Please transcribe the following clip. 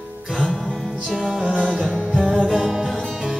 患者ガタガタ。